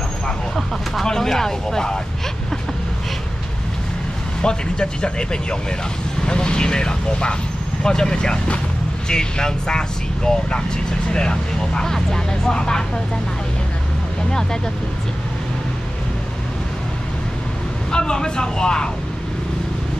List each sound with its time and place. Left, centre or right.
1.0 s speech: centre
4.4 s speech: left
17.9 s speech: left